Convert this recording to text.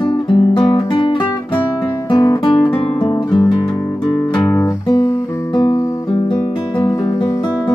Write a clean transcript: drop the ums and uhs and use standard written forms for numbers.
(no speech)